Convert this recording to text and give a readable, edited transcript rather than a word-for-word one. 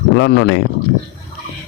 লন্ডনে।